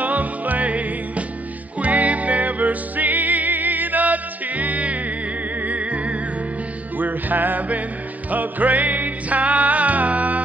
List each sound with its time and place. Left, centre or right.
0.0 s music: right
7.0 s music: right